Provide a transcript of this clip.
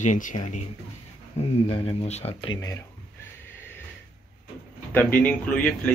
Daremos al primero. También incluye.